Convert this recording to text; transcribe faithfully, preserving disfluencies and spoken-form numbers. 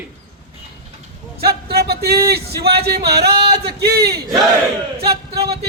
छत्रपती शिवाजी महाराज की, छत्रपती.